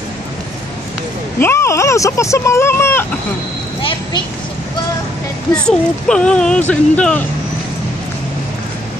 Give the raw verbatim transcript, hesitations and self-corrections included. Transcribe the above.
哇，那是pasar malam啊。 Epic Super Center。 Super Center。